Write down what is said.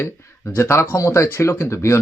যে তারা ক্ষমতায় ছিল কিন্তু।